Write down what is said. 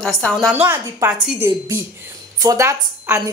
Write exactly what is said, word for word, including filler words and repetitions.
Understand? Una know how the party dey be for that.